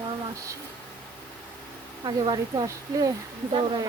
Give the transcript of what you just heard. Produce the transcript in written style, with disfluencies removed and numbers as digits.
আমার মাসি আগে বাড়িতে আসলে দৌড়ায়।